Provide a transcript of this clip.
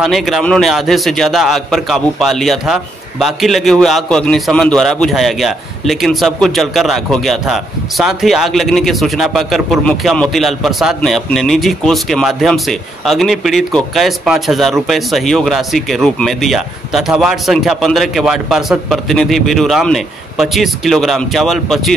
स्थानीय ग्रामीणों ने आधे से ज्यादा आग पर काबू पा लिया था। बाकी लगे हुए आग को अग्निशमन द्वारा बुझाया गया, लेकिन सब कुछ जलकर राख हो गया था। साथ ही आग लगने की सूचना पाकर पूर्व मुखिया मोतीलाल प्रसाद ने अपने निजी कोष के माध्यम से अग्नि पीड़ित को कैश 5000 रुपए सहयोग राशि के रूप में दिया तथा वार्ड संख्या 15 के वार्ड पार्षद प्रतिनिधि बीरू राम ने 25 किलोग्राम चावल, 25